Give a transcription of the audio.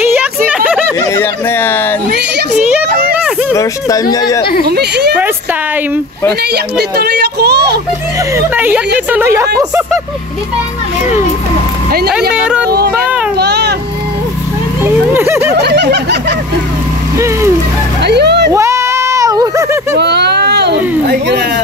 Iyak na. Iiyak na yan. Iyak na. First time niya yan. Umiiyak. First time. Naiyak First time niya. din tuloy ako. Naiyak din tuloy ako. Hindi pa yan, ma'am. Meron pa yung sa loob. Ay, Ay, meron ako. pa. Meron pa. Ayun. Wow! Wow. Ay, grabe.